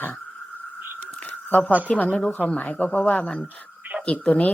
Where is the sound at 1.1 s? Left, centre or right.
Left.